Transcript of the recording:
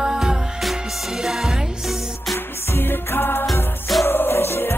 You see the ice, you see the cars. That shit.